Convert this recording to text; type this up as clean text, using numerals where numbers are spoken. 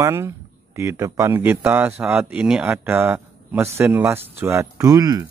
Di depan kita saat ini ada mesin las jadul.